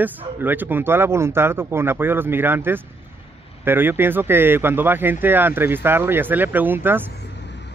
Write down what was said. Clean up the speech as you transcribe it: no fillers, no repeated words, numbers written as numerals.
Lo he hecho con toda la voluntad, con apoyo de los migrantes, pero yo pienso que cuando va gente a entrevistarlo y hacerle preguntas,